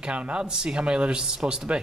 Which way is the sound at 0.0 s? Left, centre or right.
Right.